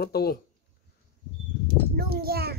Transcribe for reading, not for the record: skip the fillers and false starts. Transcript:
Nó tuôn. Luôn ra.